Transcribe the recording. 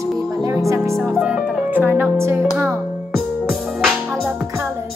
To read my lyrics every so often, but I'll try not to. I love colours.